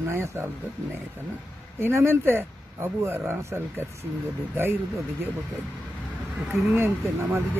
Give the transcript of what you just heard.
Naya sal do ne tana. Ina mente abua rasa leka tising do dai redo lije bokoj. Kiringan te nama lije.